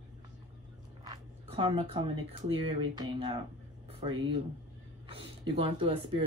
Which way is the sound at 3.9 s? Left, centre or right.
Right.